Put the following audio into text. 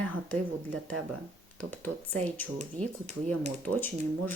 Негативу для тебе. Тобто цей чоловік у твоєму оточенні може.